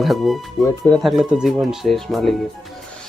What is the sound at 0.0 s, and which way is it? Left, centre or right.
Speech, centre.